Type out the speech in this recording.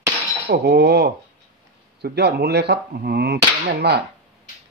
โอ้โห สุดยอดหมุนเลยครับแม่นมาก